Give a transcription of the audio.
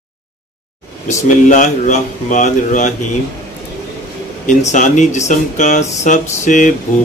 बिस्मिल्लाहिर्रहमानिर्रहीम। इंसानी जिस्म का सबसे।